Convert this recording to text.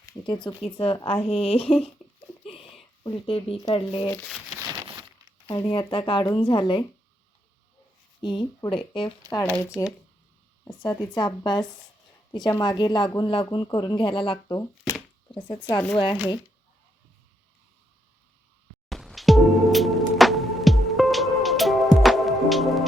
इथे चुकीचं आहे. उलटे बी काढले आहेत आणि आता काढून झालं आहे. ई पुढे एफ काढायचे आहेत. असा तिचा अभ्यास तिच्या मागे लागून लागून करून घ्यायला लागतो. तर असं चालू आहे.